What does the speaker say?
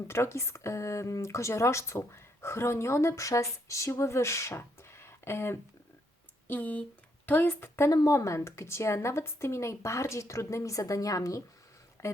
Drogi koziorożcu, chroniony przez siły wyższe. I to jest ten moment, gdzie nawet z tymi najbardziej trudnymi zadaniami